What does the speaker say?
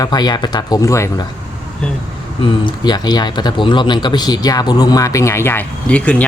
พายายไปตัดผมด้วยคุณเหรอ อยากให้ยายไปตัดผมรอบนั้นก็ไปฉีดยาบำรุงมาเป็นไงยายดีขึ้น